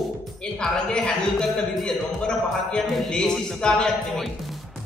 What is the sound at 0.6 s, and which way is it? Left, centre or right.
A man's voice, centre.